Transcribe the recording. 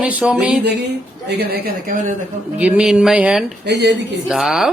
Show me. দেখি দেখি, এখানে এখানে ক্যামেরা দেখো। Give me in my hand. এই যে এদিকে। দাও।